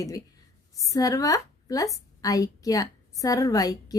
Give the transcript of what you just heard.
ಸರ್ವ ಪ್ಲಸ್ ಐಕ್ಯ, ಸರ್ವೈಕ್ಯ.